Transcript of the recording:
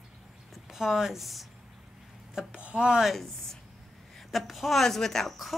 The pause. The pause. The pause without cause.